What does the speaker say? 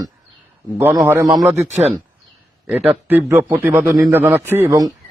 গণহারে মামলা দিচ্ছেন, এটা তীব্র প্রতিবাদ ও নিন্দা জানাচ্ছি। এবং